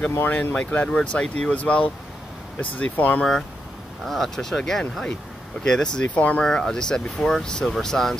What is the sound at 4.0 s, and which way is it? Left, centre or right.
Speech, centre.